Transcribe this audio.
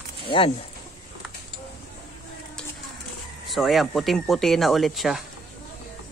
Ayan. So ayan, puting-puti na ulit siya.